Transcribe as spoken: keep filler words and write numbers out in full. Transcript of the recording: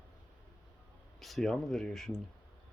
Siyah mı veriyor şimdi?